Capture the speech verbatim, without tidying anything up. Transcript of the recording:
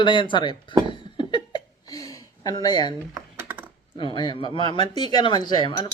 Na yan sa rep. Ano na yan? Oh, ayan. Ma- ma- mantika naman siya eh. Ano.